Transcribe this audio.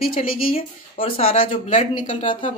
चली गई है और सारा जो ब्लड निकल रहा था।